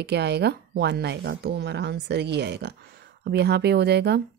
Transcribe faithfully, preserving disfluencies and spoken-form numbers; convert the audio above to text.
क्या आएगा, वन आएगा, तो हमारा आंसर ये आएगा। अब यहाँ पे हो जाएगा।